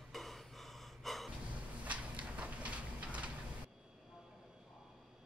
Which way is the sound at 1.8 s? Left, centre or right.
Right.